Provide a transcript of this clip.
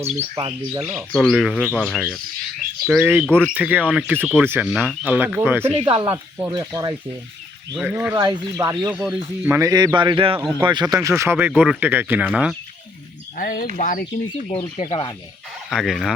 40 পার দিয়ে গেল। 40 বছর পার হয়ে গেছে। তো এই গরুর থেকে অনেক কিছু করেছেন না? আল্লাহ করাইছে। গরু তো আল্লাহ পরে করাইছে, জমিও রাইছি, বাড়িও করেছি। মানে এই বাড়িটা কয় শতাংশ সব এই গরুর টাকায় কিনা না? এই বাড়ি কিনেছি গরুর টাকার আগে। আগে না?